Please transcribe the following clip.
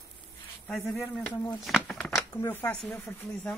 Vais a ver, meus amores, como eu faço o meu fertilizante.